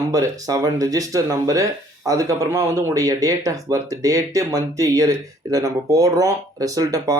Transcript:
Number, 7 register number, அதுக்கப்புறமா வந்து உங்களுடைய date of birth, date, month, year, இதை நம்ம போடுறோம். ரிசல்ட்டை.